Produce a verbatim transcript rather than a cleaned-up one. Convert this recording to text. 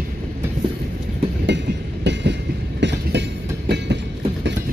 (no speech)